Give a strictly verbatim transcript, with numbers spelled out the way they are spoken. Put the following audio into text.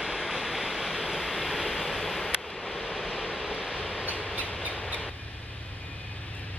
(no speech)